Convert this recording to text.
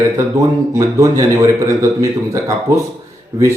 तर 2 जानेवारीपर्यंत तुम्ही तुमचा कापूस.